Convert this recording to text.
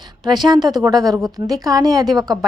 ప్రశాంతత కూడా దొరుకుతుంది. కానీ అది ఒక.